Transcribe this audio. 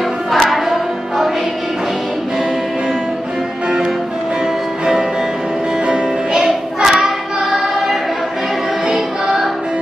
Un faro, oh mi, mi, mi, mi. If I were a little eagle.